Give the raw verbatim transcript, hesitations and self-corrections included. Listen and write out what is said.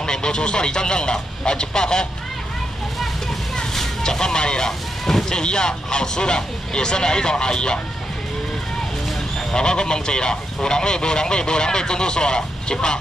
然无厝煞二十两啦，来一百块，食看觅啦，这鱼仔好吃啦，野生的彼种海鱼啊。来，我阁问者啦，有人买，无人买，无人买，准拄煞啦，一百。